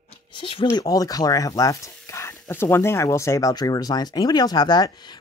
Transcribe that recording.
Is this really all the color I have left? God, that's the one thing I will say about Dreamer Designs. Anybody else have that?